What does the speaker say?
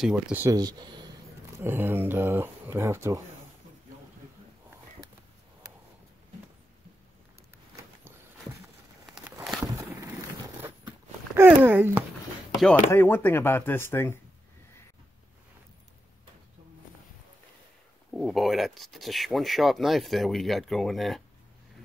See what this is, and I have to. Hey, Joe, I'll tell you one thing about this thing. Oh boy, that's one sharp knife there we got going there.